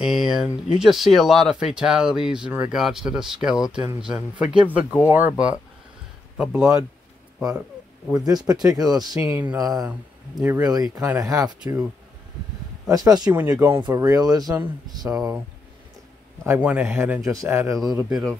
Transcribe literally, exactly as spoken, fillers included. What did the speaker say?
And you just see a lot of fatalities in regards to the skeletons, and forgive the gore, but the blood. But with this particular scene, uh, you really kinda have to, especially when you're going for realism. So I went ahead and just added a little bit of